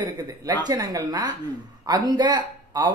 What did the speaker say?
இருக்குது. லட்சணங்கள்னா அங்க.